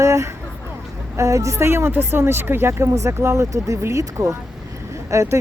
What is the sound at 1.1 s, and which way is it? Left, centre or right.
Speech, right.